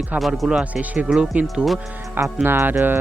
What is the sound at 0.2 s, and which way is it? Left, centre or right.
Speech, centre.